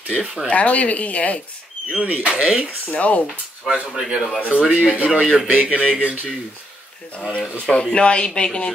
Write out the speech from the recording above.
Different. I don't even eat eggs. You don't eat eggs? No. Somebody get a lettuce. So what do you eat on your bacon, egg, and cheese? It's probably No, I eat bacon and